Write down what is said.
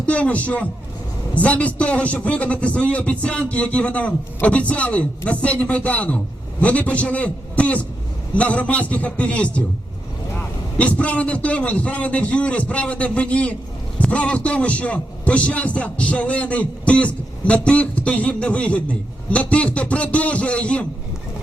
В тому, що замість того, щоб виконати свої обіцянки, які вони нам обіцяли на сцені Майдану, вони почали тиск на громадських активістів. І справа не в тому, справа не в Юрі, справа не в мені. Справа в тому, що почався шалений тиск на тих, хто їм невигідний, на тих, хто продовжує їм.